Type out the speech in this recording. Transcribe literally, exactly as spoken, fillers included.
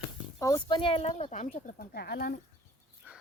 पाऊस पण यायला लागला तर आमच्याकडे पण काय आला नाही.